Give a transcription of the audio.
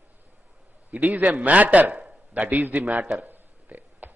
It is a matter, that is the matter.